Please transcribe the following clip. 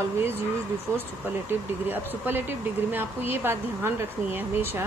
Always use before superlative degree. अब superlative degree में आपको ये बात ध्यान रखनी है हमेशा।